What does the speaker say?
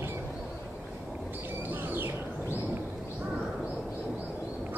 (no speech)